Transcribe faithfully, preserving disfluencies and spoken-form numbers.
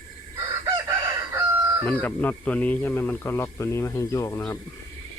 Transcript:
เหมือนกับน็อตตัวนี้ใช่ไหมมันก็ล็อกตัวนี้ไม่ให้โยกนะครับ